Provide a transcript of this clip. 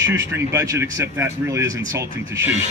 Shoestring budget, except that really is insulting to shoes.